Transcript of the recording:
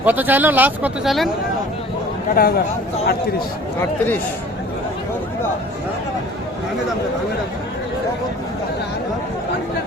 কত চাইলো লাস্ট? কত চাইলেন? 8,000 38। 38।